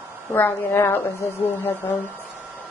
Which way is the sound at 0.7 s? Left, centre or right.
Left.